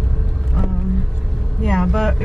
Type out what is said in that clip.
Yeah, but